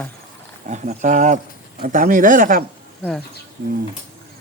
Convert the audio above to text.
อ่ะนะครับเอาตามนี้เลยนะครับ ค่ะ อืม